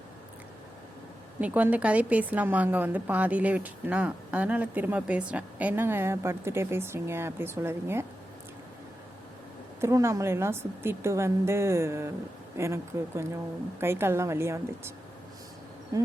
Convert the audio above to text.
இன்றைக்கி வந்து கதை பேசலாம் வாங்க வந்து பாதியிலே விட்டுட்டேன்னா அதனால் திரும்ப பேசுகிறேன். என்னங்க படுத்துகிட்டே பேசுகிறீங்க அப்படி சொல்லாதீங்க. திருவண்ணாமலையெல்லாம் சுற்றிட்டு வந்து எனக்கு கொஞ்சம் கை கால்லாம் வலியாக வந்துச்சு.